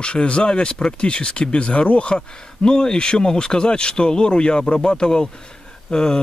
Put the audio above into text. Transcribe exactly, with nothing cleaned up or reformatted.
Завязь, практически без гороха. Но еще могу сказать, что лору я обрабатывал.